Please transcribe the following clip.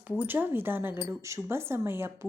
ಪೂಜಾ ವಿಧಾನಗಳು, ಶುಭ ಸಮಯ.